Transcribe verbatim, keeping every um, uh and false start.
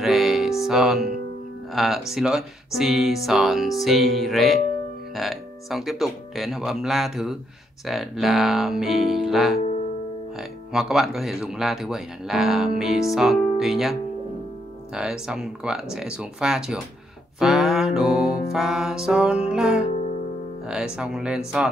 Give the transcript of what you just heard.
Rê son, à, xin lỗi, si son si rê. Đấy, xong tiếp tục đến hợp âm la thứ sẽ là mi la. Đấy, hoặc các bạn có thể dùng la thứ bảy là la mi son, tùy nhá. Đấy, xong các bạn sẽ xuống pha trưởng, fa đô fa son la. Đấy, xong lên son.